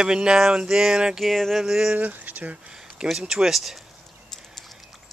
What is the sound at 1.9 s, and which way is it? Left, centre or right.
Speech, right.